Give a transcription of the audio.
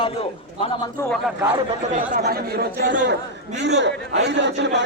మనమంటూ ఒక కారు పెట్టగలుగుతామని మీరు వచ్చారు. మీరు 5 లక్షలు.